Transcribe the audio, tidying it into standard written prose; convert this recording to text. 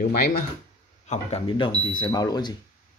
Nếu máy mà hỏng cảm biến đồng thì sẽ báo lỗi gì?